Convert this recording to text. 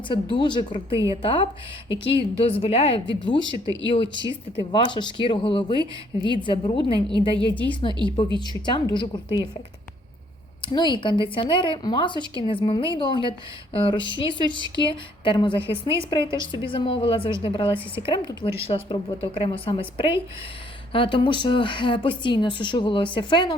Це дуже крутий етап, який дозволяє відлущити і очистити вашу шкіру голови від забруднень і дає дійсно і по відчуттям дуже крутий ефект. Ну і кондиціонери, масочки, незмивний догляд, розчісочки, термозахисний спрей теж собі замовила, завжди брала CC крем, тут вирішила спробувати окремо саме спрей, тому що постійно сушу волосся феном.